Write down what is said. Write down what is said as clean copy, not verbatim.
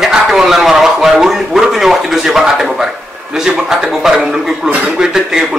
Ña àtte woon lan war a wax, waaye waratuñu wax ci dossier ba àtte ba pare. Dossier bu àtte ba pare moom dañ koy close, dañ koy tëj, tegee ko.